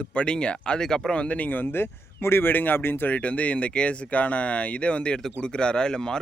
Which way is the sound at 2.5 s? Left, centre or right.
Left.